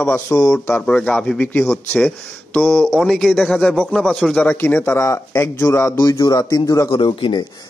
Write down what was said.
বাছুর, তারপরে গাভী বিক্রি হচ্ছে। তো অনেকেই দেখা যায় বকনা বাছুর যারা কিনে তারা এক জোড়া, দুই জোড়া, তিন জোড়া করেও কিনে।